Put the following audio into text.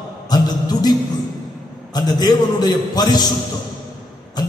அந்த துடிப்பு, அந்த தேவனுடைய பரிசுத்தம், அந்த